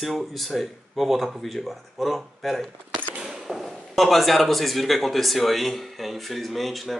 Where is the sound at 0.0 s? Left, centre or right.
Centre.